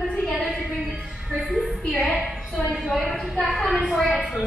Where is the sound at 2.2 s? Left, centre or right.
Centre.